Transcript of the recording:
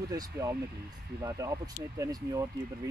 Das ist bei allen gleich. Die werden abgeschnitten im Jahr, die überwintern.